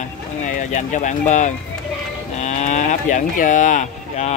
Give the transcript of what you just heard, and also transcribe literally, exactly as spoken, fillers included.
Con này là dành cho bạn bơ. À, hấp dẫn chưa? Rồi.